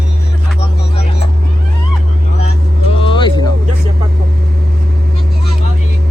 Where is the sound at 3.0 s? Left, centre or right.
Centre.